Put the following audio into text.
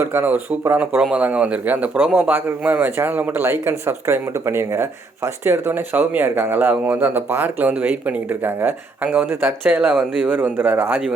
ஒரு சூப்பரான ப்ரோமோ தாங்க வந்திருக்கு. அந்த ப்ரோமோ பார்க்குறதுக்கு நம்ம சேனலை மட்டும் like and subscribe மட்டும் பண்ணிடுங்க. ஃபஸ்ட்டு எடுத்தோடனே சௌமியா இருக்காங்கல்ல, அவங்க வந்து அந்த பார்க்கில் வந்து வெயிட் பண்ணிக்கிட்டு இருக்காங்க. அங்கே வந்து தற்செயலாக வந்து இவர் வந்துடுறாரு, ஆதி.